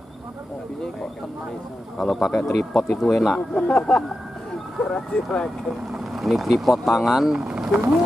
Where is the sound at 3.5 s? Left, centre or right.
Centre.